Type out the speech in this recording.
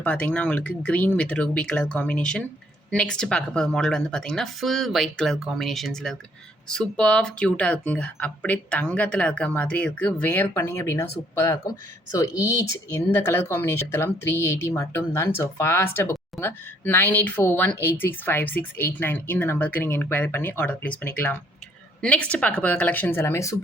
பார்த்தீங்கன்னா உங்களுக்கு green with ruby colour combination. Next பார்க்க போகிற மாடல் வந்து பார்த்தீங்கன்னா full white colour காம்பினேஷன்ஸில் இருக்குது. சூப்பர் க்யூட்டாக இருக்குங்க. அப்படியே தங்கத்தில் இருக்க மாதிரி இருக்குது. வேர் பண்ணிங்க அப்படின்னா சூப்பராக இருக்கும். ஸோ ஈச் எந்த கலர் காம்பினேஷன் 380 மட்டும் தான். ஸோ ஃபாஸ்ட்டாக புக். 9841865689 இந்த நம்பருக்கு நீங்கள் என்கொயரி பண்ணி ஆர்டர் ப்ளேஸ் பண்ணிக்கலாம். நெக்ஸ்ட் பார்க்க போகிற கலெக்ஷன்ஸ் எல்லாமே சூப்பர்.